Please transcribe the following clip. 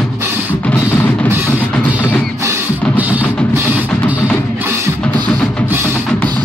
(no speech)